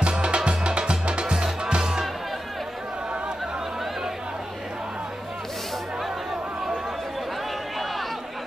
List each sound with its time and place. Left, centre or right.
0.0 s music: right